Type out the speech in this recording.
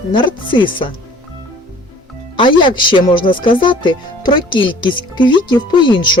Нарциса. А як ще можна сказати про кількість квітів по-іншому?